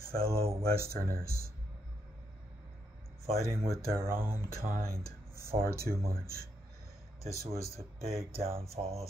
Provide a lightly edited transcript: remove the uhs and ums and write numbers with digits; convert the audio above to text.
Fellow Westerners, fighting with their own kind far too much. This was the big downfall of